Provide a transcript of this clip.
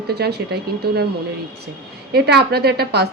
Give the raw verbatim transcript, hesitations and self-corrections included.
চান, সেটাই কিন্তু ওনার মনের ইচ্ছে। এটা আপনাদের একটা।